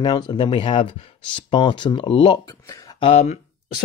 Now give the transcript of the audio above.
And then we have Spartan Locke. So